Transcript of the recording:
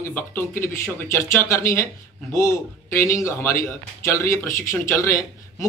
वक्तों किन विषयों पर चर्चा करनी है, वो ट्रेनिंग हमारी चल रही है, प्रशिक्षण चल रहे हैं।